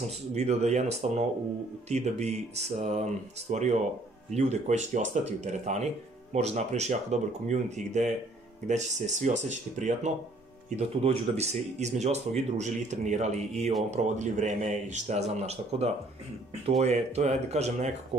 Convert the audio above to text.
Sam video da jednostavno ti da bi stvorio ljude koji će ti ostati u teretani, moraš da napraviš jako dobar community gde će se svi osećati prijatno i da tu dođu da bi se između ostalog i družili i trenirali i provodili vreme i šta ja znam, znaš, tako da to je, ajde da kažem, nekako.